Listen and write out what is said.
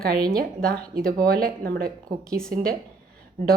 കഴിഞ്ഞ് ദാ ഇതുപോലെ നമ്മുടെ കുക്കീസിന്റെ ഡോ.